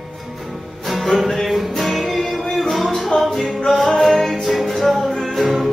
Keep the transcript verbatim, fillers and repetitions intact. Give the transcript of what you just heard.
คนในวันนี้ไม่รู้ทำอย่างไร ถึงจะลืม